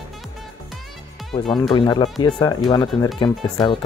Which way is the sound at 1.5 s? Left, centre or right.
Centre.